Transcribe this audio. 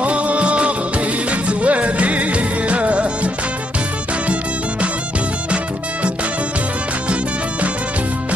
Ɣlint wali.